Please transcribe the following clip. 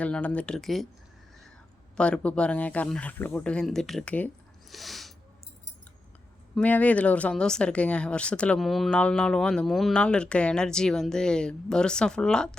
நடந்துகிட்ருக்கு. பருப்பு பாருங்கள், கரண்ட் அடுப்பில் போட்டு வெந்துட்டுருக்கு. உண்மையாகவே இதில் ஒரு சந்தோஷம் இருக்குங்க. வருஷத்தில் 3 நாள்னாலும் அந்த 3 நாள் இருக்க எனர்ஜி வந்து வருஷம் ஃபுல்லாக.